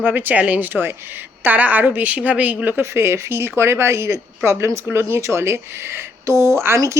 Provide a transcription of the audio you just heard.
Challenged হয়, তারা আরও বেশিভাবে এইগুলোকে ফিল করে বা এই প্রবলেমসগুলো নিয়ে চলে। তো আমি কি